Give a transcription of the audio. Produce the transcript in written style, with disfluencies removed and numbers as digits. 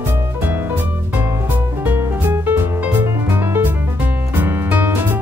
(no speech)